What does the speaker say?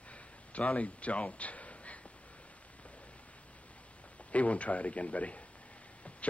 Darling, don't. He won't try it again, Betty.